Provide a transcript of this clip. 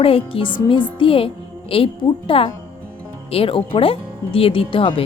কিশমিশ দিয়ে এই পুরটা এর ওপরে দিয়ে দিতে হবে।